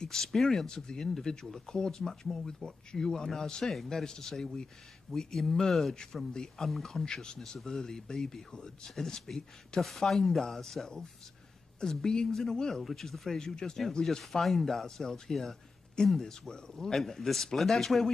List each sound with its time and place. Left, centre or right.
0.1 s a man's voice: centre
7.1 s a man's voice: centre
14.4 s a man's voice: centre